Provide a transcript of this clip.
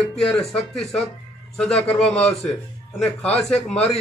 વ્યક્તિ હારે સખ્તથી સખ્ત સજા કરવામાં આવશે. અને ખાસ એક મારી